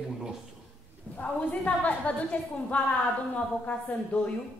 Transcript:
Nostru. Auziți, dar vă duceți cumva la domnul avocat Săndoiu?